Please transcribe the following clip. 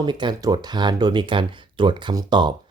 มีการตรวจทานโดยมีการตรวจคำตอบ